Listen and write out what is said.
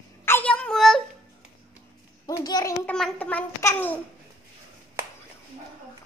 Ayo Mul, menggiring teman-teman kami.